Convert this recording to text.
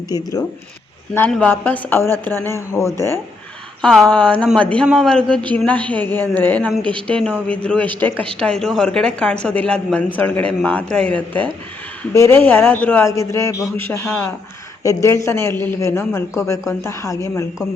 ನಿಂತಿದ್ದರು. ನಾನು ವಾಪಸ್ ಅವ್ರ ಹತ್ರನೇ ಹೋದೆ. ನಮ್ಮ ಮಧ್ಯಮ ವರ್ಗದ ಜೀವನ ಹೇಗೆ ಅಂದರೆ, ನಮ್ಗೆ ಎಷ್ಟೇ ನೋವಿದ್ದರೂ, ಎಷ್ಟೇ ಕಷ್ಟ ಇದ್ದರೂ ಹೊರಗಡೆ ಕಾಣಿಸೋದಿಲ್ಲ, ಅದು ಮನಸ್ಸೊಳಗಡೆ ಮಾತ್ರ ಇರುತ್ತೆ. ಬೇರೆ ಯಾರಾದರೂ ಆಗಿದ್ದರೆ ಬಹುಶಃ ಎದ್ದೇಳ್ತಾನೆ ಇರಲಿಲ್ವೇನೋ, ಮಲ್ಕೋಬೇಕು ಅಂತ ಹಾಗೆ.